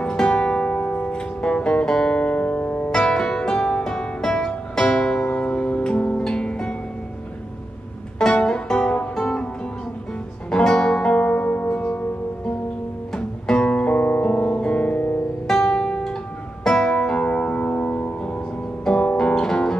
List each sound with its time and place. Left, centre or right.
0.0 s music: left
2.1 s music: left
5.2 s music: left
8.2 s music: centre
10.5 s music: centre
13.1 s music: centre
13.7 s music: left
14.2 s music: left
15.4 s music: centre
16.9 s music: left
18.9 s music: left